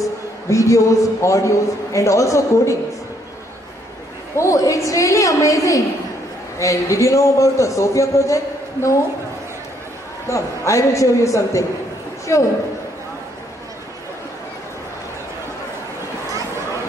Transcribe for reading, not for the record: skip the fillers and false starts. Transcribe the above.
Videos, audios, and also codings. Oh, it's really amazing. And did you know about the Sophia project? No. Come, I will show you something. Sure.